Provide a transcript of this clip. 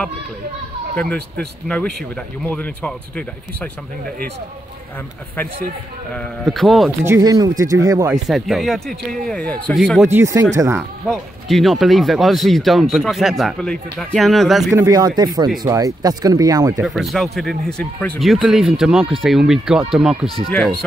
Publicly, then there's no issue with that. You're more than entitled to do that. If you say something that is offensive. The court, did you hear me? Did you hear what I said though? Yeah, I did. Yeah. So what do you think to that? Well, do you not believe that? Obviously you don't, but accept that. Believe that that's Yeah, no, that's going to be our difference, right? That's going to be our difference. That resulted in his imprisonment. You believe in democracy, and we've got democracy still. Yeah, so